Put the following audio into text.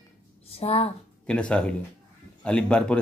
সা। কেন সা হইল? আলিফ বার পরে।